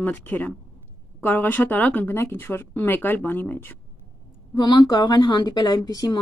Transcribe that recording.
մտքերը։ Կարող է շատ արագ ընկնեք ինչ-որ մեկ այլ բանի մեջ։ Ոմանք կարող են հանդիպել այնպիսի